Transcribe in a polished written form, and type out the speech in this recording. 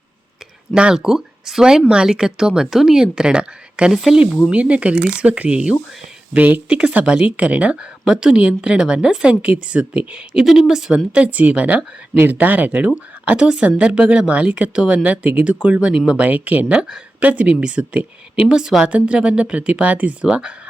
4. ಸ್ವಯಂ ಮಾಲೀಕತ್ವ ಮತ್ತು ನಿಯಂತ್ರಣ. ಕನಸಲ್ಲಿ ಭೂಮಿಯನ್ನು ಖರೀದಿಸುವ ಕ್ರಿಯೆಯು ವೈಯಕ್ತಿಕ ಸಬಲೀಕರಣ ಮತ್ತು ನಿಯಂತ್ರಣವನ್ನು ಸಂಕೇತಿಸುತ್ತೆ. ಇದು ನಿಮ್ಮ ಸ್ವಂತ ಜೀವನ, ನಿರ್ಧಾರಗಳು ಅಥವಾ ಸಂದರ್ಭಗಳ ಮಾಲೀಕತ್ವವನ್ನು ತೆಗೆದುಕೊಳ್ಳುವ ನಿಮ್ಮ ಬಯಕೆಯನ್ನು ಪ್ರತಿಬಿಂಬಿಸುತ್ತೆ. ನಿಮ್ಮ ಸ್ವಾತಂತ್ರ್ಯವನ್ನು ಪ್ರತಿಪಾದಿಸುವ.